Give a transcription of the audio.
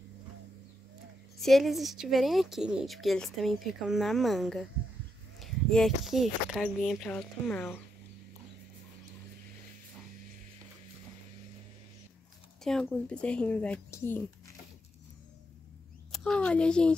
Se eles estiverem aqui, gente, porque eles também ficam na manga. E aqui fica a aguinha pra ela tomar, ó. Tem alguns bezerrinhos aqui. Olha, gente.